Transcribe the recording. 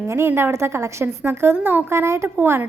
എങ്ങനെയുണ്ട് അവിടുത്തെ കളക്ഷൻസ് എന്നൊക്കെ ഒന്ന് നോക്കാനായിട്ട് പോവാണ്.